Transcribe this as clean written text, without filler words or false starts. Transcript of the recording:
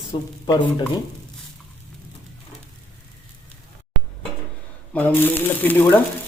Super ఉంటుంది. మనం మిగిలిన పిండి కూడా.